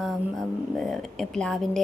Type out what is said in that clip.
പ്ലാവിന്റെ.